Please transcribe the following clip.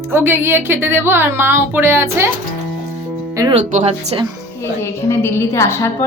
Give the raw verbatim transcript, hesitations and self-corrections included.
ওকে গিয়ে খেতে দেবো, আর মা ওপরে আছে, একটু রোদ পোহাচ্ছে। এই যে এখানে দিল্লিতে আসার পর।